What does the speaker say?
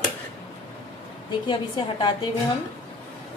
देखिए अब इसे हटाते हुए हम।